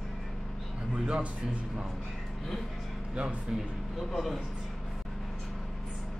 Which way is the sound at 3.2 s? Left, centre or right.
Centre.